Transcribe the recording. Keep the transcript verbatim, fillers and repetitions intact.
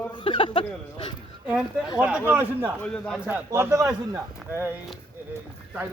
অর্ধেক হয়েছেন না, অর্ধেক হয়েছেন না। এই।